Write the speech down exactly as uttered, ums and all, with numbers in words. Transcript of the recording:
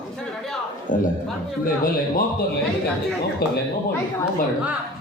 ಅಲ್ಲ. ಬಲ್ಲೆ mop ಕೊರ್ಲೆ, mop ಕೊರ್ಲೆ, mop mop.